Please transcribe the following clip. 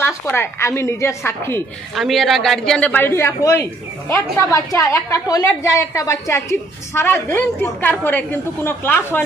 Class করায়, আমি নিজের সাক্ষী। আমি এরা গার্জিয়ানের বাইরে কই, একটা বাচ্চা একটা টয়লেট যায়, একটা বাচ্চা সারাদিন চিৎকার করে, কিন্তু কোনো ক্লাস হয়।